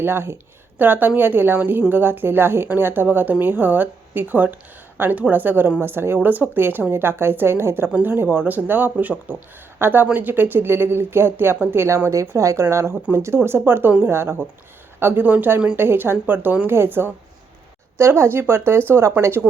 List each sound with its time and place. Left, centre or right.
0.0 s speech: right